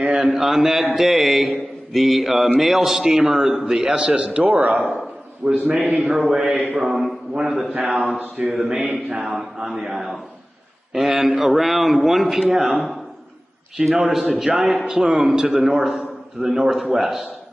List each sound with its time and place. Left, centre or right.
0.0 s a man's voice: centre
5.9 s a man's voice: centre
8.6 s speech: right
9.2 s a man's voice: centre